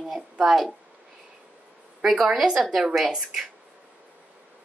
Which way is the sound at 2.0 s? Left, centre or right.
Centre.